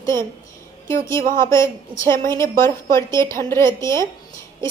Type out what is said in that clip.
हैं, क्योंकि वहाँ पे 6 महीने बर्फ़ पड़ती है, ठंड रहती है।